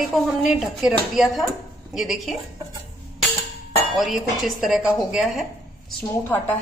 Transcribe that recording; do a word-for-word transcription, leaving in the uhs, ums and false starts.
को हमने ढक के रख दिया था, ये देखिए, और ये कुछ इस तरह का हो गया है, स्मूथ आटा।